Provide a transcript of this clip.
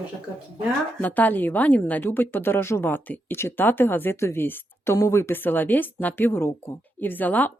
Же, как я. Наталія Іванівна любить подорожувати і читати газету «Вість», тому виписала «Вість» на півроку і взяла.